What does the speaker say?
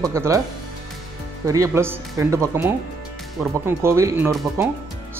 பக்கத்தில் பெரிய ப்ளஸ் ரெண்டு பக்கமும், ஒரு பக்கம் கோவில், இன்னொரு பக்கம்.